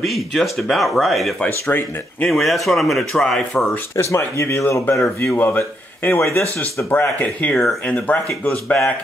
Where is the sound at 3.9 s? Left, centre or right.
Left.